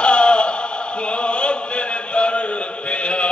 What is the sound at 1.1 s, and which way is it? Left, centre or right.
Chant, left.